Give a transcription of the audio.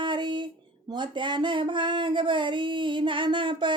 मोत्यान भांग भरी नाना.